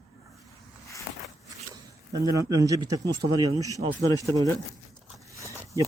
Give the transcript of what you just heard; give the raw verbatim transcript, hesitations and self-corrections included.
Benden önce bir takım ustalar gelmiş. Altları işte böyle.